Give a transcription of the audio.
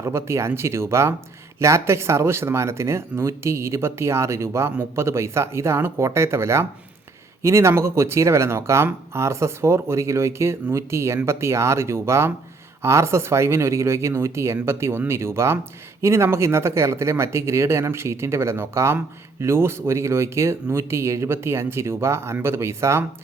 65 രൂപ. ലാറ്റക്സ് 60 ശതമാനത്തിന് 126 രൂപ 30 പൈസ. ഇതാണ് കോട്ടയത്തെ വില. ഇനി നമുക്ക് കൊച്ചിയിലെ വില നോക്കാം. RSS 4 ഒരു കിലോയ്ക്ക് 186 രൂപ. RSS 5-ന് ഒരു കിലോയ്ക്ക് 181 രൂപ. ഇനി നമുക്ക് ഇന്നത്തെ കേരളത്തിലെ മറ്റ് ഗ്രേഡ് ഇനം ഷീറ്റിന്റെ വില നോക്കാം. ലൂസ് ഒരു കിലോയ്ക്ക് 175 രൂപ 50 പൈസ.